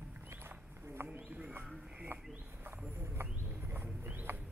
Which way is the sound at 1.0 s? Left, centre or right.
Right.